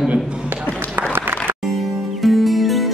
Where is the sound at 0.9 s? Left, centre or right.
Right.